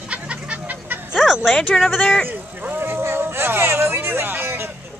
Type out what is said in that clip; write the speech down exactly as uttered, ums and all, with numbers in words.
Is that a lantern over there? Okay, what are we doing here?